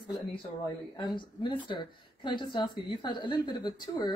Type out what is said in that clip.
Anita O'Reilly. And Minister, can I just ask you, you've had a little bit of a tour.